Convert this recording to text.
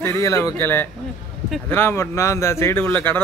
தெரியல மக்களே. அதிராம்பட்டினம் அந்த சைடு உள்ள கடல்.